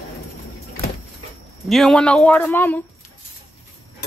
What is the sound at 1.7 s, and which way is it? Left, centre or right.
Speech, centre.